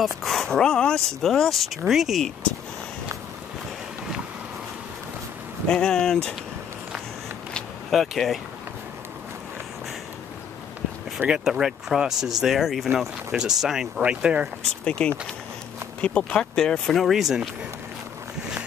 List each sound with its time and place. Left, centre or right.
0.2 s speech: centre
5.7 s speech: centre
7.9 s speech: centre
11.1 s speech: centre
14.9 s speech: centre
17.0 s speech: centre